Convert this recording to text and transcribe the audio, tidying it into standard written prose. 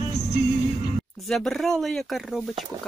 Забрала я коробочку.